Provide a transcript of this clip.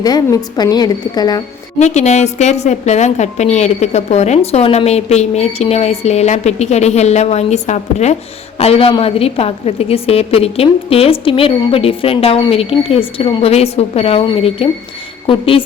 இதை மிக்ஸ் பண்ணி எடுத்துக்கலாம். இன்றைக்கி நான் ஸ்கொயர் ஷேப்பில் தான் கட் பண்ணி எடுத்துக்க போகிறேன். ஸோ நம்ம எப்பயுமே சின்ன வயசுலையெல்லாம் பெட்டி கடைகளில் வாங்கி சாப்பிட்ற அல்வா மாதிரி பார்க்குறதுக்கு ஷேப் இருக்கும். டேஸ்ட்டுமே ரொம்ப டிஃப்ரெண்ட்டாகவும் இருக்கும். டேஸ்ட்டு ரொம்பவே சூப்பராகவும் இருக்கும். குட்டீஸ்.